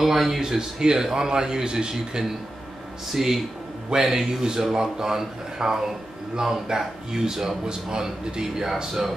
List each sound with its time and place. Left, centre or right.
0.0 s speech: centre
0.4 s a man's voice: centre
3.1 s a man's voice: centre